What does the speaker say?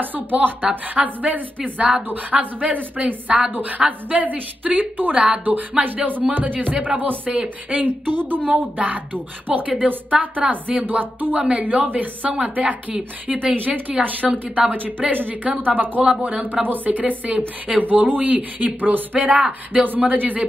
Suporta, às vezes pisado, às vezes prensado, às vezes triturado, mas Deus manda dizer para você, em tudo moldado, porque Deus está trazendo a tua melhor versão até aqui. E tem gente que achando que estava te prejudicando, estava colaborando para você crescer, evoluir e prosperar. Deus manda dizer